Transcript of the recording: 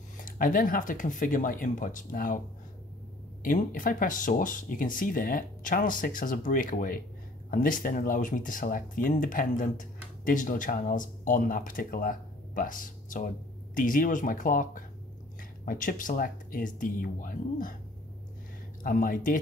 I then have to configure my inputs. Now, if I press source, you can see there, channel 6 has a breakaway, and this then allows me to select the independent digital channels on that particular bus. So D0 is my clock, my chip select is D1, and my data